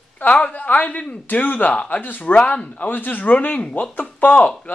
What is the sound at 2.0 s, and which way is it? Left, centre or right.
Speech, left.